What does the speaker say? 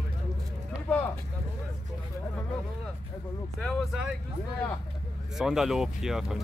Servus, hi, grüß dich. Sonderlob hier von